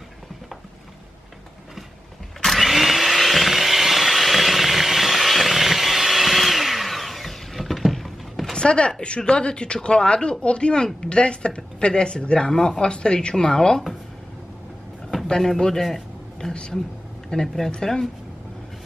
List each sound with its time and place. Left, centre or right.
2.4 s blender: centre
8.5 s speech: left
15.2 s a man's voice: centre